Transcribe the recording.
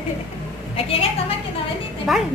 Aquí en esta máquina, venite. Vaya.